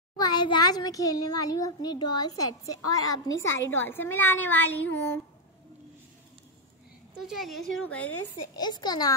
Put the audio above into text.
Guys आज मैं खेलने वाली हूँ अपनी डॉल सेट से और अपनी सारी डॉल से मिलाने वाली हूँ। तो चलिए शुरू करें। इसका नाम।